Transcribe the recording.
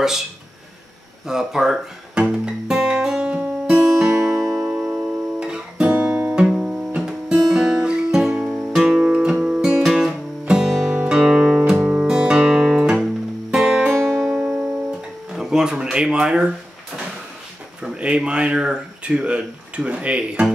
Part. I'm going from an A minor, to an A.